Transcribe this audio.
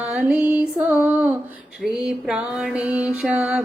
ಲಾಲಿಸೋ Shri Pranesh.